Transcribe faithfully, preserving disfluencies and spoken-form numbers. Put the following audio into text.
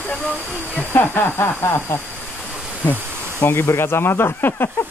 Monkey berkacamata.